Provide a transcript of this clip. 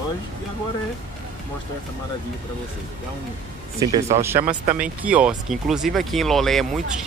E agora é mostrar essa maravilha para vocês. Sim, pessoal, chama-se também quiosque. Inclusive aqui em Loulé é muito